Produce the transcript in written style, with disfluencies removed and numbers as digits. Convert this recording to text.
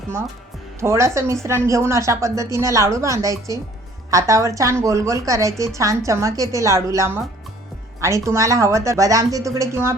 मग थोडंसं मिश्रण घेऊन अशा पद्धतीने लाडू बांधायचे. हातावर छान गोल गोल करायचे, छान चमक येते लाडूला मग. आणि तुम्हाला हवं तर बदामचे तुकडे किंवा